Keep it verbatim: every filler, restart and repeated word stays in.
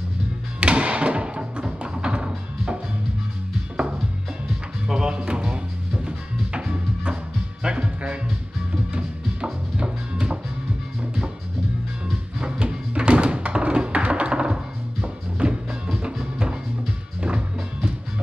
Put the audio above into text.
Słowo, słowo. Tak? Okej.